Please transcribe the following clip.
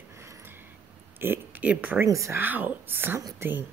It brings out something.